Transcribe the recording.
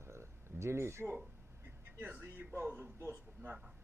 Делись. Все. И ты меня заебал уже в доску, нахуй.